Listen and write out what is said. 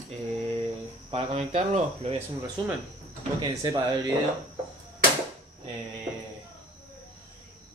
Para conectarlo, le voy a hacer un resumen. Después quédense para ver el video.